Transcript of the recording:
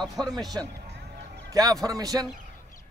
Affirmation. क्या affirmation?